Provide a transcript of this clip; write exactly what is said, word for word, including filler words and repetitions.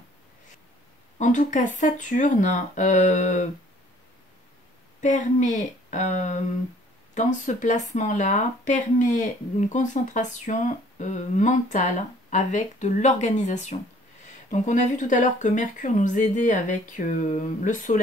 En tout cas, Saturne euh, permet, euh, dans ce placement-là, permet une concentration euh, mentale avec de l'organisation. Donc on a vu tout à l'heure que Mercure nous aidait avec euh, le Soleil.